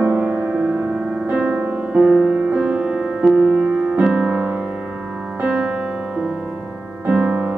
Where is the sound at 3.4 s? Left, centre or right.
Centre.